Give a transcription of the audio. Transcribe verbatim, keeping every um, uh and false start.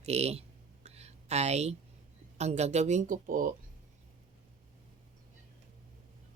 Ay ang gagawin ko po.